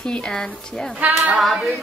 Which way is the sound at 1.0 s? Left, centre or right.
Right.